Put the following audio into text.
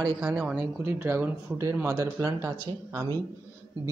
এখানে অনেকগুলি dragon ফ্রুটের mother plant আছে। আমি।